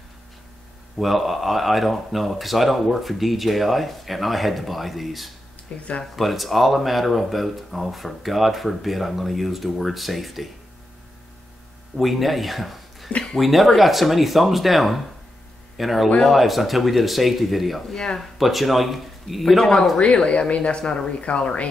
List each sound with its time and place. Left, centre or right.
0.9 s speech: centre
5.7 s speech: left
6.1 s speech: centre
12.0 s speech: centre
17.9 s speech: centre
18.4 s speech: centre
19.5 s speech: centre
20.2 s speech: left